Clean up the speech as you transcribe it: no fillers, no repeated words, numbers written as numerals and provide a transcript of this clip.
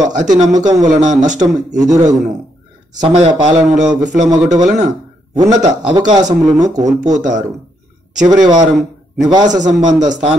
అతి నమ్మకం వలన నష్టం ఎదురగును. సమయ పాలనలో విఫలమగుట వలన ఉన్నత అవకాశములను కోల్పోతారు. చివరి వారం నివాస సంబంధ స్థాన.